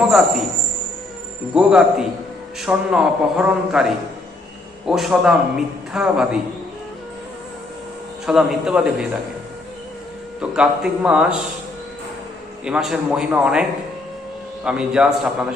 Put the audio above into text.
গাতি, গোগাতি, স্বর্ণ অপহরণকারী ও সদা মিথ্যাবাদী, সদা মিথ্যাবাদী হয়ে থাকে। তো কার্তিক মাস, এ মাসের মহিমা অনেক। আমি জাস্ট আপনাদের